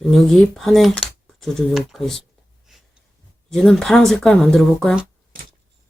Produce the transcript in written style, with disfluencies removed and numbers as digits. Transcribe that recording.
여기 판에 붙여주도록 하겠습니다. 이제는 파란 색깔 만들어 볼까요?